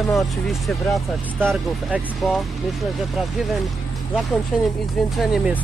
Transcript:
Będziemy oczywiście wracać z targów Expo. Myślę, że prawdziwym zakończeniem i zwieńczeniem jest